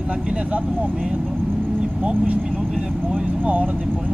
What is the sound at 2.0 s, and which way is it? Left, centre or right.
Speech, right.